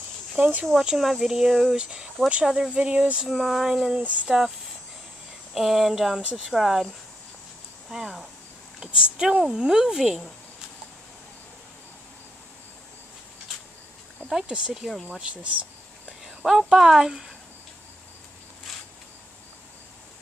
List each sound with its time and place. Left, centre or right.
0.4 s speech: right
0.7 s a sound: centre
1.8 s speech: centre
3.3 s speech: centre
4.0 s speech: right
5.5 s a sound: centre
8.7 s speech: centre
14.2 s speech: centre
15.0 s speech: centre
16.1 s speech: centre
18.7 s a sound: centre